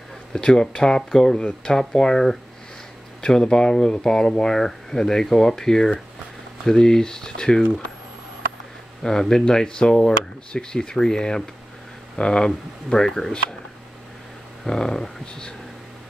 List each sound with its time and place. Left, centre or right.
0.3 s speech: centre
9.0 s speech: centre
14.6 s speech: centre